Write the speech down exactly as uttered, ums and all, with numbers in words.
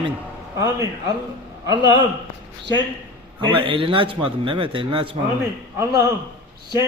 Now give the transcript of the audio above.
Amin. Amin. Allah'ım sen benim- Ama elini açmadın Mehmet, elini açmadın. Amin. Allah'ım sen.